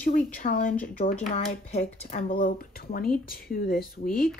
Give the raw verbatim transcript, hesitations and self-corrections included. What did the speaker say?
Two week challenge, George and I picked envelope twenty-two this week.